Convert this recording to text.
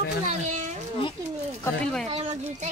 କପିଲ ଭାଇ।